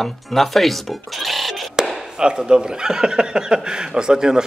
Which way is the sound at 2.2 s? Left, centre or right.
Right.